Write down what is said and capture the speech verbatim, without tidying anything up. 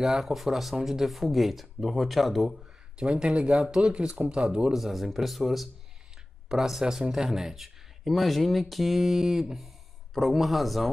A configuração de default gateway do roteador, que vai interligar todos aqueles computadores, as impressoras, para acesso à internet. Imagine que, por alguma razão,